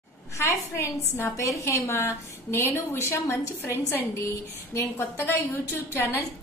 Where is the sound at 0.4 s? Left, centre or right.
Left.